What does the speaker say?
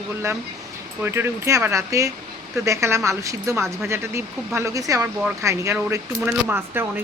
করলাম, করে টোরে উঠে আবার রাতে তো দেখালাম আলু সিদ্ধ মাছ ভাজাটা দিয়ে খুব ভালো গেছে। আমার বর খায়নি, কারণ ওর একটু মনে হলো মাছটা অনেক।